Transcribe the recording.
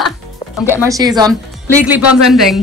I'm getting my shoes on. Legally Blonde's ending.